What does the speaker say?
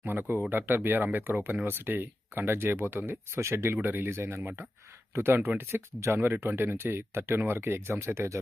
మనకు doctor BR Ambedkar open university conduct చేయబోతుంది. So schedule కూడా రిలీజ్ అయిందనమాట. 2026 జనవరి 20 నుంచి 31 వరకు ఎగ్జామ్స్ అయితే.